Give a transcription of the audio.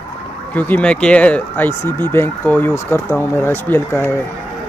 क्योंकि मैं KICB bank को यूज़ करता हूँ, मेरा HBL का है।